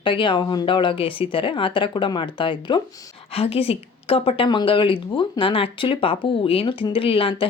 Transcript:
ಆ ಹೊಂಡ ಒಳಗೆ ಎಸಿತಾರೆ, ಆ ಥರ ಕೂಡ ಮಾಡ್ತಾಯಿದ್ರು. ಹಾಗೆ ಸಿಕ್ಕಾಪಟ್ಟೆ ಮಂಗಗಳಿದ್ವು. ನಾನು ಆ್ಯಕ್ಚುಲಿ ಪಾಪು ಏನು ತಿಂದಿರಲಿಲ್ಲ ಅಂತ.